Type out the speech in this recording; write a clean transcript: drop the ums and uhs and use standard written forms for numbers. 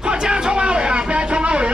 看这创啊话啊，别创啊话。